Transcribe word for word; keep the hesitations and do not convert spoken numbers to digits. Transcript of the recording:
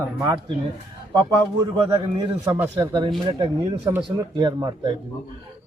ನಾನು ಮಾಡ್ತೀನಿ. ಪಾಪ ಊರಿಗೆ ಹೋದಾಗ ನೀರಿನ ಸಮಸ್ಯೆ ಅಂತಾರೆ, ಇಮಿಡಿಯೇಟಾಗಿ ನೀರಿನ ಸಮಸ್ಯೆನೂ ಕ್ಲಿಯರ್ ಮಾಡ್ತಾ ಇದ್ದೀವಿ.